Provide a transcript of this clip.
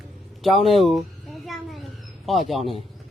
ကျောင်းထဲကို။ ဘယ်ကျောင်းလဲ။ ဟောကျောင်းထဲ။